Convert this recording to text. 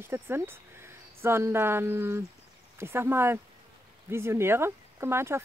Sind, sondern, ich sag mal, visionäre Gemeinschaft.